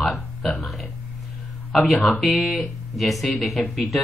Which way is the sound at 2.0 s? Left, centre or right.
Centre.